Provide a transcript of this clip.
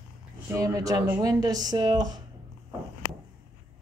Damage on the windowsill.